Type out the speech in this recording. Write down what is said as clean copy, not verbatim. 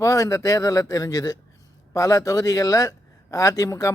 இந்த தேர்தலில் தெரிஞ்சுது. பல தொகுதிகளில் அதிமுக.